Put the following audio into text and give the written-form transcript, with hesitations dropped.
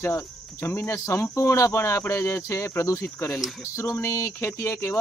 જમીનને સંપૂર્ણપણે આપણે જે છે એ પ્રદૂષિત કરેલી છે. મશરૂમની ખેતી એક એવા